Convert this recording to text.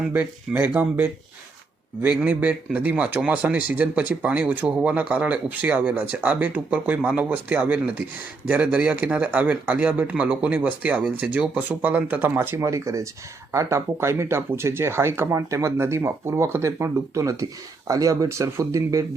બેટ, મહેગામ બેટ, વેગણી બેટ નદીમાં ચોમાસાની સિઝન પછી પાણી ઓછું હોવાના કારણે ઉપસી આવેલા છે. આ બેટ ઉપર કોઈ માનવ વસ્તી આવેલ નથી. જ્યારે દરિયા કિનારે આવેલ આલિયા બેટમાં લોકોની વસ્તી આવેલ છે, જેઓ પશુપાલન તથા માછીમારી કરે છે. આ ટાપુ કાયમી ટાપુ છે, જે હાઈ કમાન્ડ તેમજ નદીમાં પૂર વખતે પણ ડૂબતો નથી. આલિયા બેટ, સરફુદ્દીન બેટ.